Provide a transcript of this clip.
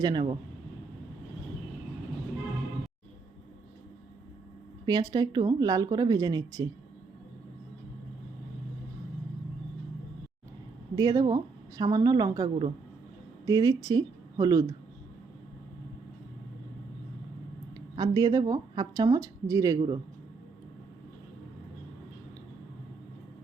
নেব। পেঁয়াজটা একটু লাল করে ভেজে নিচ্ছি। দিয়ে দেব সামান্য লঙ্কা গুঁড়ো, দিয়ে দিচ্ছি হলুদ, আর দিয়ে দেব হাফ চামচ জিরে গুঁড়ো।